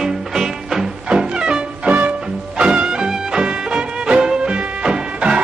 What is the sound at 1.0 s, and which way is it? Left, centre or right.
Music, centre.